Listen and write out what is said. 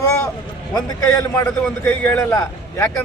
ಒಂದು ಕೈಯಲ್ಲಿ ಮಾಡೋದು ಒಂದು ಕೈಗೆ ಹೇಳಲ್ಲ. ಯಾಕಂದ್ರೆ.